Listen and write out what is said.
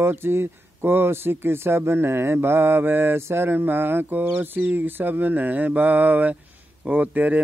कौशिक सबने भावे, शर्मा कौशिक सबने भावे। ओ तेरे।